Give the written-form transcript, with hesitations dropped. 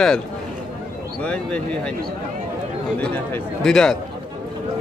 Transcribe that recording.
বয়স বেশি হয়নি, দুই দাঁত।